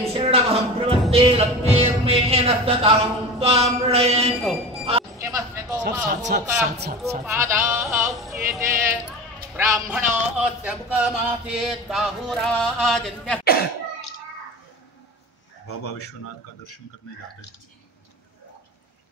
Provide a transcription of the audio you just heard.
शरणमहं प्रपद्ये लक्ष्मीर्मे नस्ततां त्वां मृडये। साथ साथ साथ साथ। पादाच्येते ब्राह्मणोऽस्य मुखमासीत् बाहुराजन्यः। बाबा विश्वनाथ का दर्शन करने जाते हैं।